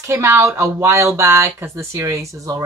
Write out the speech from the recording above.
Came out a while back because the series is already